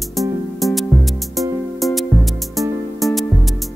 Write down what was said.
(no speech)